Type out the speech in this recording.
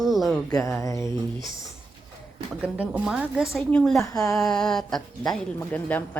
Hello guys! Magandang umaga sa inyong lahat. At dahil magandang